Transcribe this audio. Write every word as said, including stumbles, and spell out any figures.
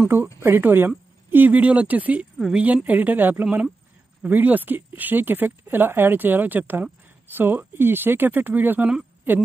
To ఎడిటోరియం. ఈ వీడియోలో వచ్చేసి విఎన్ ఎడిటర్ యాప్లో మనం వీడియోస్కి షేక్ ఎఫెక్ట్ ఎలా యాడ్ చేయాలో చెప్తాను. సో ఈ షేక్ ఎఫెక్ట్ వీడియోస్ మనం.